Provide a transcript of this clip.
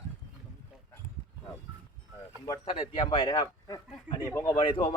ครับ ผมบ่ทันได้เตรียมไว้นะครับ อันนี้ผมก็บ่ได้โทรมา